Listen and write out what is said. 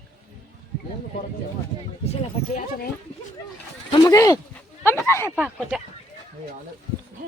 అమ్మకే అమ్మకే కొట్ట.